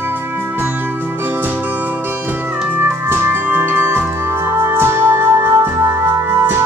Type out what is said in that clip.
(no speech)